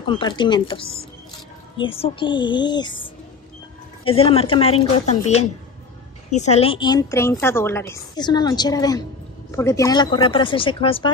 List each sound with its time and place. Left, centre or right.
0.0 s a woman's voice: centre